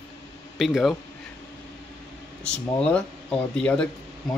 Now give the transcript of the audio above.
Bingo. The smaller or the other